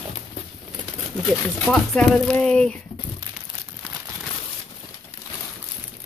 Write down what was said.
Let me get this box out of the way.